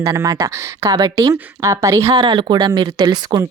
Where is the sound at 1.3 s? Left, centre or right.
Right.